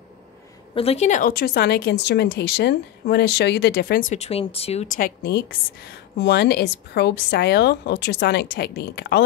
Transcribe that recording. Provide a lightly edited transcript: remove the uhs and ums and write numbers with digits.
We're looking at ultrasonic instrumentation. I want to show you the difference between two techniques. One is probe style ultrasonic technique. All